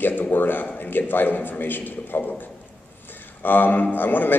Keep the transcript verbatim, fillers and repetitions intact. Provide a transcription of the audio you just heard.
Get the word out and get vital information to the public. Um, I want to mention.